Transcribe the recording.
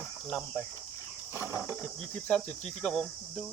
นำไป 10 20 30 40ครับผมดู